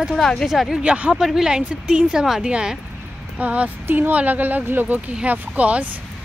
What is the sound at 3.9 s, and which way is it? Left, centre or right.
Speech, right.